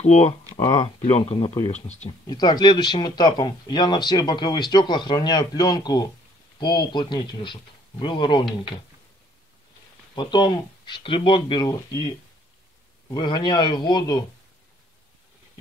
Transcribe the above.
А пленка на поверхности. Итак, следующим этапом я на всех боковых стеклах равняю пленку по уплотнителю, чтобы было ровненько. Потом шкребок беру и выгоняю воду.